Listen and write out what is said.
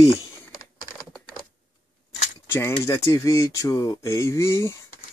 Change the TV to AV.